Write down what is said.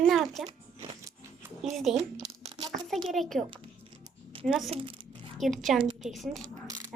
Ne yapacağım? İzleyin. Makasa gerek yok. Nasıl yırtacağım diyeceksiniz.